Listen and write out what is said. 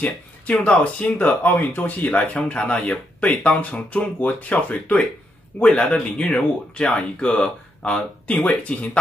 进入到新的奥运周期以来，全红婵呢也被当成中国跳水队未来的领军人物这样一个定位进行大。